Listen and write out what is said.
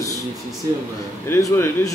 Difficile, man. It is what it is.